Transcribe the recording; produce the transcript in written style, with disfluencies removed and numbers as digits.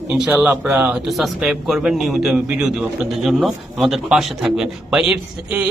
ইনশাআল্লাহ আপনারা হয়তো সাবস্ক্রাইব করবেন, নিয়মিত আমি ভিডিও দিব আপনাদের জন্য, আমাদের পাশে থাকবেন। বা।